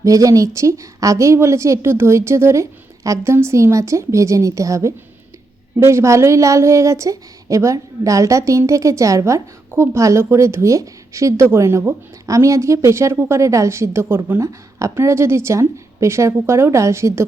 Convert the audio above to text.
ভেজে নিচ্ছি। আগেই বলেছি একটু ধৈর্য ধরে একদম সিম আছে ভেজে নিতে হবে। বেশ ভালোই লাল হয়ে গেছে। এবার ডালটা 3 থেকে 4 বার খুব ভালো করে ধুয়ে সিদ্ধ করে নেব। আমি আজকে প্রেশার কুকারে ডাল সিদ্ধ করব না, আপনারা যদি চান প্রেশার কুকারেও ডাল সিদ্ধ।